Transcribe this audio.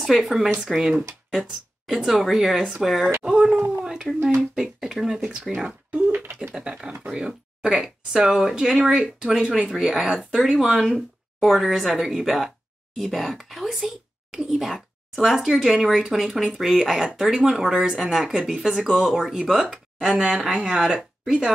Straight from my screen. It's over here, I swear. Oh no, I turned my big screen off. Ooh, get that back on for you. Okay, so January 2023, I had 31 orders, either eBack. I always say eBack. So last year, January 2023, I had 31 orders, and that could be physical or ebook. And then I had